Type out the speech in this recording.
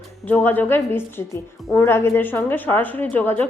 যোগাযোগের বিস্তৃতি, অনুরাগীদের সঙ্গে সরাসরি যোগাযোগ।